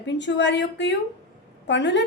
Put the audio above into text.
వారి యొక్కయు పనులను.